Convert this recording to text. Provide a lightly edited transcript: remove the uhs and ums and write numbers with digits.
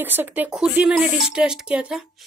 देख सकते हैं, खुद ही मैंने डिस्ट्रेस्ट किया था।